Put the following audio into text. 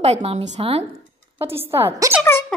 Bite mommy's hand. What is that?